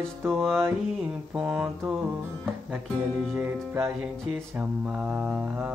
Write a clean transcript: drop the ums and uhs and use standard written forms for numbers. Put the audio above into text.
Estou aí em ponto, daquele jeito pra gente se amar.